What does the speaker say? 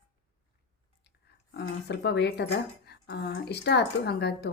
ಸ್ವಲ್ಪ ವೇಟ್ ಅದ. ಇಷ್ಟ ಆಯ್ತು, ಹಾಗಾಗಿ.